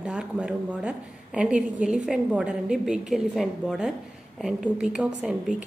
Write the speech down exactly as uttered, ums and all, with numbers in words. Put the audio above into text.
Dark maroon border. And ఇది elephant border అండి, big elephant border and two peacocks and big.